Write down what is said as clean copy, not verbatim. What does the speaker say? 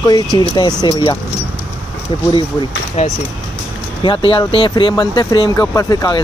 को ये चीरते हैं इससे भैया, ये पूरी की पूरी ऐसे यहाँ तैयार होते हैं, फ्रेम बनते हैं, फ्रेम के ऊपर फिर कागज़।